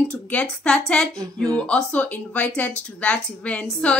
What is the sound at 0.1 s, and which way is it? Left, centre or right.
A woman's voice, centre.